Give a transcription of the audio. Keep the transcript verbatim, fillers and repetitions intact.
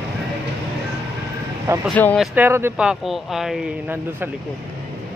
Tapos yung Estero de Paco ay nandun sa likod.